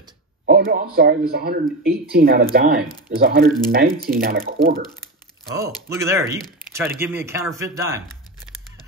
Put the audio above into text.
Oh, no, I'm sorry. There's 118 on a dime. There's 119 on a quarter. Oh, look at there. You tried to give me a counterfeit dime.